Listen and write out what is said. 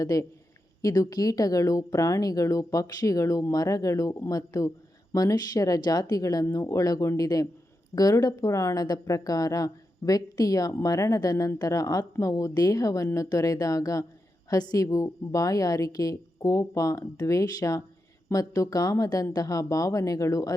ಇದು ಕೀಟಗಳು, ಪ್ರಾಣಿಗಳು, ಪಕ್ಷಿಗಳು, ಮರಗಳು ಮತ್ತು ಮನುಷ್ಯರ ಜಾತಿಗಳನ್ನು ಒಳಗೊಂಡಿದೆ. ಗರುಡ ಪುರಾಣದ ಪ್ರಕಾರ, ವ್ಯಕ್ತಿಯ ಮರಣದ ನಂತರ ಆತ್ಮವು ದೇಹವನ್ನು ತೊರೆದಾಗ ಹಸಿವು, ಬಾಯಾರಿಕೆ, ಕೋಪ, ದ್ವೇಷ ಮತ್ತು ಕಾಮದಂತಹ ಭಾವನೆಗಳು.